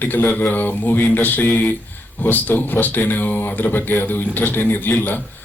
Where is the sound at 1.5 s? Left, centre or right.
Centre.